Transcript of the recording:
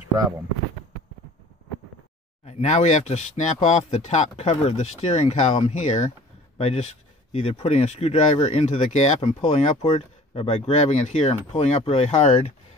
Problem. Now we have to snap off the top cover of the steering column here by just either putting a screwdriver into the gap and pulling upward, or by grabbing it here and pulling up really hard.